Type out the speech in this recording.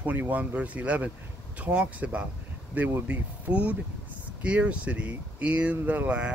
21 verse 11 talks about there will be food scarcity in the